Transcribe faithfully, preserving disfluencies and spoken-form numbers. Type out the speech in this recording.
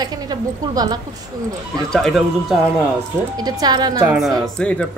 দেখেন এটা বকুল বালা, খুব সুন্দর। এটা এটা ওজন চার আনা আছে। এটা চার আনা চার আনা আছে। এটা।